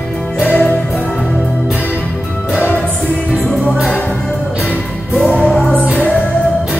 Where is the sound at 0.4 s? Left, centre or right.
Left.